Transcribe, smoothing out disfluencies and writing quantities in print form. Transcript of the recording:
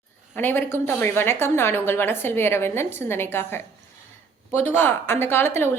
அனைவருக்கும் தமிழ் வணக்கம். நான் உங்கள் வனசெல்வி அரவிந்தன். சிந்தனைக்காக. பொதுவாக அந்த காலத்தில் உள்ள